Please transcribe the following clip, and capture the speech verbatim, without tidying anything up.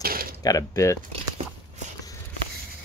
Got a bit.